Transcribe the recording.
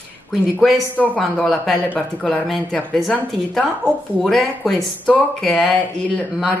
Quindi questo quando ho la pelle particolarmente appesantita, oppure questo che è il